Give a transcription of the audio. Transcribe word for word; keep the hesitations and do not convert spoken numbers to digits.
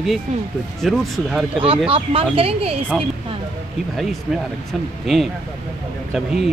तो जरूर सुधार करेंगे। आप, आप मांग करेंगे इसकी? हाँ, कि भाई इसमें आरक्षण दें तभी।